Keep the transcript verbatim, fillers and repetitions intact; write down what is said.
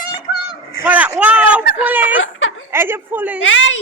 করা। Wow, police, এই যে পুলিশ।